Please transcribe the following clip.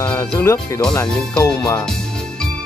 giữ nước thì đó là những câu mà.